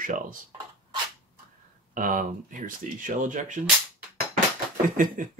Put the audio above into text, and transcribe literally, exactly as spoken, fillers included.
Shells. Um, here's the shell ejection.